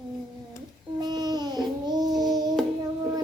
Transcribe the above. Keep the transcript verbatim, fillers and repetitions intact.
แม่มี